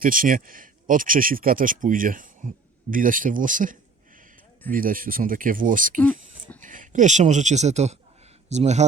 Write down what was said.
Praktycznie od krzesiwka też pójdzie. Widać te włosy? Widać, tu są takie włoski. Jeszcze możecie sobie to zmechanizować.